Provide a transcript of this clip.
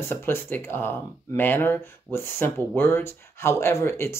simplistic manner with simple words. However, it's